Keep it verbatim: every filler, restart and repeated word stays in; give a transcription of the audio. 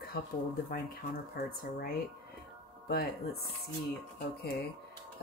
Couple, divine counterparts, all right? But let's see, okay.